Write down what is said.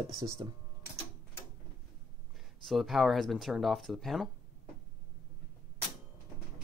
The system. So the power has been turned off to the panel.